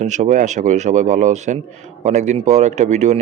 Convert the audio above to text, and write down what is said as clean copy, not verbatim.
সবাই? আশা করি সবাই ভালো আছেন। অনেকদিন পর একটা ভিডিও।